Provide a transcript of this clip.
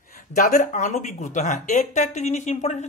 যাদের আণবিক গুরুত্ব, হ্যাঁ একটা একটা জিনিস ইম্পর্টেন্ট।